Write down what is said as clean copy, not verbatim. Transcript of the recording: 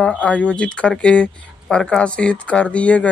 आयोजित करके प्रकाशित कर दिए गए।